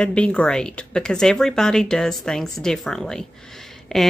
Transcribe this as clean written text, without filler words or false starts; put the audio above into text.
That'd be great because everybody does things differently.